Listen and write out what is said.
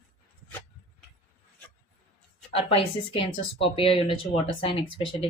Are Pisces, Cancer, Scorpio అయి ఉండొచ్చు. Water sign especially.